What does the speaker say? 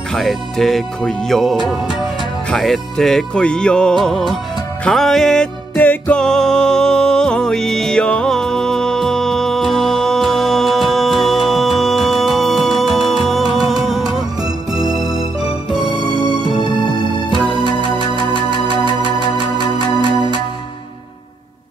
帰ってこいよ、帰ってこいよ、帰ってこいよ。